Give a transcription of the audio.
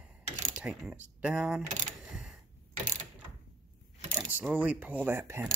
Tighten this down and slowly pull that pin.